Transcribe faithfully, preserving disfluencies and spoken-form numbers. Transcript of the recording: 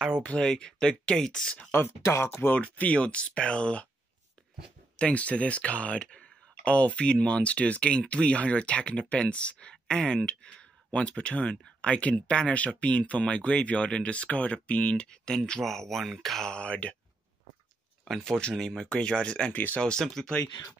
I will play the Gates of Dark World Field spell. Thanks to this card, all fiend monsters gain three hundred attack and defense, and once per turn, I can banish a fiend from my graveyard and discard a fiend, then draw one card. Unfortunately, my graveyard is empty, so I will simply play